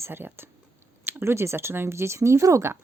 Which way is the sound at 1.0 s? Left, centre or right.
Right.